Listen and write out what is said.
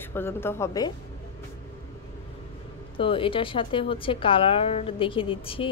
পর্যন্ত হবে। তো এটার সাথে হচ্ছে কালার দেখিয়ে দিচ্ছি।